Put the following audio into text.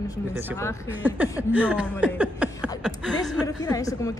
Un Dices, hijo. Mensaje. No, hombre. ¿Ves? Me refiero a eso, como que.